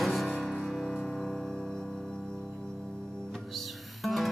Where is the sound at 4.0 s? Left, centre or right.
Centre.